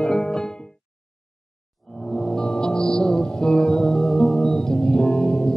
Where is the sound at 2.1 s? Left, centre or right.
Centre.